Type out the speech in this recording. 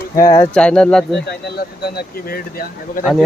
ह्या चॅनलला चॅनलला सुद्धा नक्की भेट द्या. हे बघा. आणि.